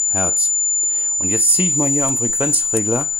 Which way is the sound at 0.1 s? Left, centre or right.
Centre.